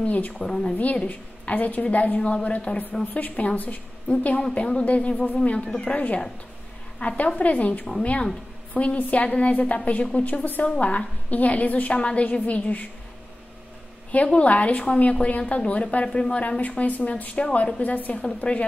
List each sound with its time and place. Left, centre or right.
0.0 s a woman's voice: left
0.4 s a woman's voice: centre
0.7 s a woman's voice: left
4.6 s speech: left
4.8 s a woman's voice: left
14.1 s a woman's voice: left
16.1 s speech: left
16.3 s a woman's voice: left
17.9 s a woman's voice: left
18.2 s a woman's voice: left